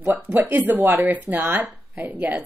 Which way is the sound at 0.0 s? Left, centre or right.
Right.